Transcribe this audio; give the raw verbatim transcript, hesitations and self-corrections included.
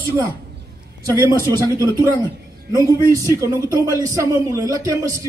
Singa. Sangai masuk sangai tuna turanga. Nunggu beisiko, nunggu tau mali sama mula, laki mesti.